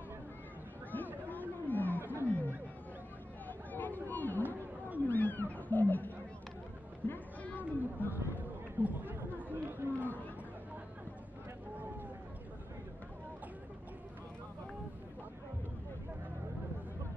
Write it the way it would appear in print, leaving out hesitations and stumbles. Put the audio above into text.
エントリーナンバー3番、北日本花火工業の作品、フラッシュモーメント、復活の戦争。